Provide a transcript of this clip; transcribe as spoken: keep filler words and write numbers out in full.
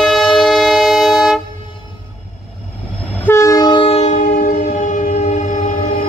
(no speech)